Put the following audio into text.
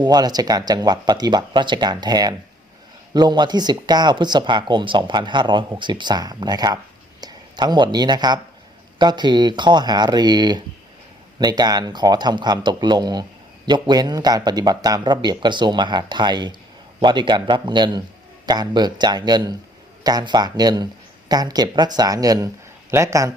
ว่าราชการจังหวัดปฏิบัติราชการแทน ลงวันที่ 19 พฤษภาคม 2563 นะครับ ทั้งหมดนี้นะครับ ก็คือข้อหารือ ในการขอทำความตกลง ยกเว้นการปฏิบัติตามระเบียบกระทรวงมหาดไทย ว่าด้วยการรับเงิน การเบิกจ่ายเงิน การฝากเงิน การเก็บรักษาเงิน และการ